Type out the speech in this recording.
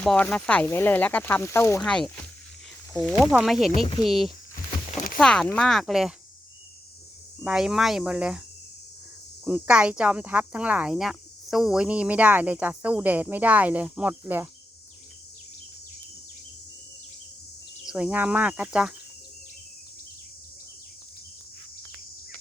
บอนมาใส่ไว้เลย แล้วก็ทำตู้ให้ โหพอมาเห็นอีกที สงสารมากเลย ใบไหม้หมดเลย ขุนไก่จอมทัพทั้งหลายเนี่ย สู้ไอ้นี่ไม่ได้เลยจ้ะสู้แดดไม่ได้เลย หมดเลย สวยงามมากกะจ้ะ